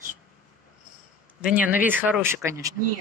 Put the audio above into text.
Да не, ну вид хороший, конечно.